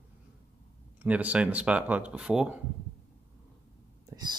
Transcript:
Never seen the spark plugs before. They